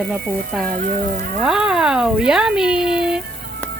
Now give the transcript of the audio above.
Na po tayo. Wow! Yummy!